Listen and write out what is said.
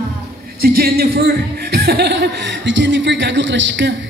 Si Jennifer. Si Jennifer, gago crush ka.